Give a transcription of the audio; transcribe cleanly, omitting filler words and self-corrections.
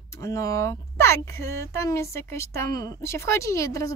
No tak, tam jest jakaś tam, się wchodzi i od razu.